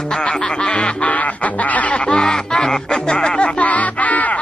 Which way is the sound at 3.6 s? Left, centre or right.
Left.